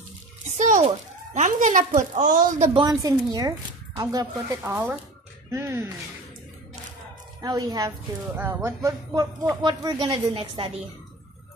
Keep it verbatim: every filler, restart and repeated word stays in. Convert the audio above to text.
So I'm gonna put all the buns in here. I'm gonna put it all. Hmm. Now we have to uh, what what what what what we're gonna do next, Daddy?